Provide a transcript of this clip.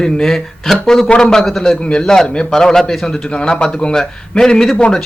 அப்படின்னு தற்போது கோடம்பாக்கத்தில் இருக்கும் எல்லாருமே பரவலாக பேசி வந்துட்டு இருக்காங்கன்னா பார்த்துக்கோங்க. மேலும் இது போன்ற